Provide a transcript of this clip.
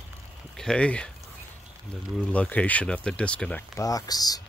Okay, and then relocation of the disconnect box.